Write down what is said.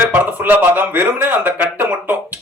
படத்தை ஃபுல்லா பார்க்காம வெறுமனே அந்த கட்டை மட்டும்.